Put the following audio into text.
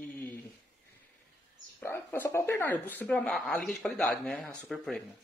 Só para alternar, eu busco sempre a linha de qualidade, né? A Super Premium.